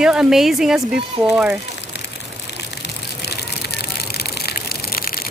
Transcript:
Still amazing as before.